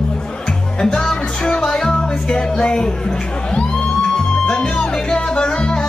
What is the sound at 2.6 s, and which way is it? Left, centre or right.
Speech, left.